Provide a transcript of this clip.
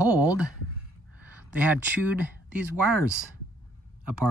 Behold, they had chewed these wires apart.